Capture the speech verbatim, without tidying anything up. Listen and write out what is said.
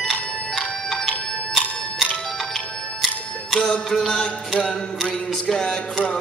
The black and green scarecrow.